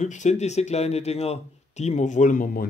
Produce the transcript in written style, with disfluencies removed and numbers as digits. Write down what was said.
Hübsch sind diese kleinen Dinger, die wollen wir mal.